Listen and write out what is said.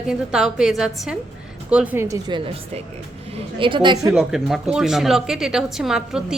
কিন্তু তাও পেয়ে যাচ্ছেন গোল্ডফিনিটি জুয়েলার্স থেকে। এটা দেখেন, লকেট, মাত্র 3 আনা। কলসি লকেট, এটা হচ্ছে মাত্র।